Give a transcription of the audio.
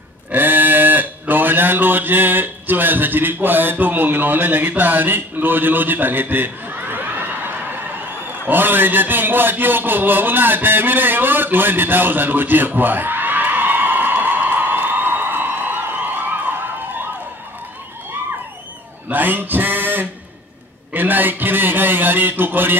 Donya ndoche chibesa chiri kwaete omong'ina one nyagitari ndoche nochitagete. Ono inche timbwati okobua buna atebire igo 20,000 gochie kwaye. Na inche enaikire iga iga rituko.